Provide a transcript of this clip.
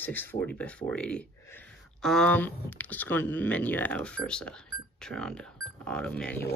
640 by 480. Let's go into the menu out first. Turn on to auto manual.